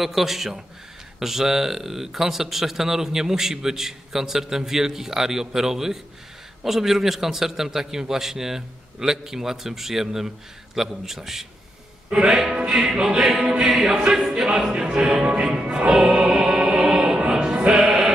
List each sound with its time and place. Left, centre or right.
0.0 s a man's voice: centre
12.1 s music: right
12.8 s a man's voice: centre
14.7 s music: right
15.2 s music: right
17.8 s sheep: centre